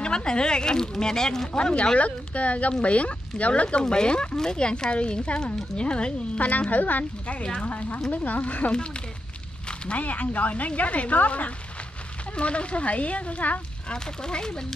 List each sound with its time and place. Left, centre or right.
0.0 s speech: left
1.5 s a woman's voice: left
6.7 s a woman's voice: left
13.8 s speech: left